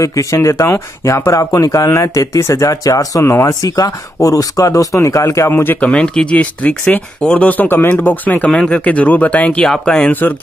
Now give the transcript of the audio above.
Question देता हूं, यहाँ पर आपको निकालना है 33,489 का, और उसका दोस्तों निकाल के आप मुझे कमेंट कीजिए इस ट्रिक से। और दोस्तों कमेंट बॉक्स में कमेंट करके जरूर बताएं कि आपका आंसर।